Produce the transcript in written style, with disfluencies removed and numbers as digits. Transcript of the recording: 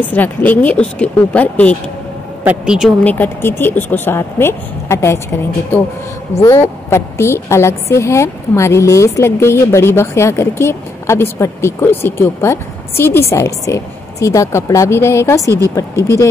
रख लेंगे, उसके ऊपर एक पट्टी जो हमने कट की थी उसको साथ में अटैच करेंगे। तो वो पट्टी अलग से है, हमारी लेस लग गई है बड़ी बखिया करके। अब इस पट्टी को इसी के ऊपर सीधी साइड से, सीधा कपड़ा भी रहेगा सीधी पट्टी भी रहेगी।